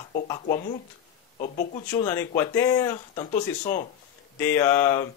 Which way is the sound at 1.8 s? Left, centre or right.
Centre.